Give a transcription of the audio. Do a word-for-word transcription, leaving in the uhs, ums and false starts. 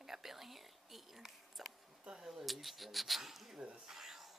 I got Billy here eating. So What the hell are these things? Look at this.